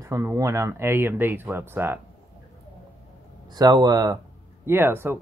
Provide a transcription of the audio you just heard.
From the one on AMD's website. So, yeah, so